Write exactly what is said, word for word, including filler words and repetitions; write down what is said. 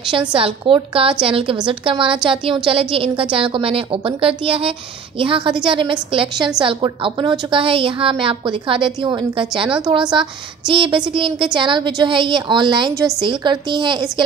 सियालकोट का चैनल के विज़िट करवाना चाहती हूँ। चले जी, इनका चैनल को मैंने ओपन कर दिया है। यहाँ Khadija remix collection Sialkot open हो चुका है। यहाँ मैं आपको दिखा देती हूँ इनका चैनल थोड़ा सा। जी बेसिकली इनके चैनल पे जो है ये ऑनलाइन जो सेल करती हैं। इसके।